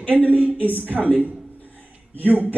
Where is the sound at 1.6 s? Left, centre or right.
Right.